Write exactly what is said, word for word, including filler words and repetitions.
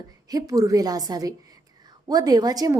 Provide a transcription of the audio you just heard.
हे पूर्वेला असावे व देवाचे.